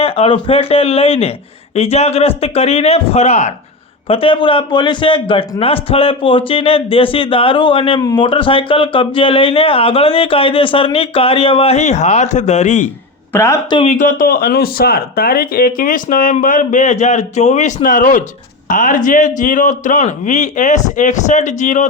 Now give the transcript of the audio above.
અડફેટે લઈને ઈજાગ્રસ્ત કરીને ફરાર. ફતેપુરા પોલીસે ઘટના સ્થળે પહોંચીને દેશી દારૂ અને મોટરસાયકલ કબજે લઈને આગળની કાયદેસરની કાર્યવાહી હાથ ધરી. પ્રાપ્ત વિગતો અનુસાર, તારીખ 21 નવેમ્બર 2024ના રોજ RJ 03 VS 61 0.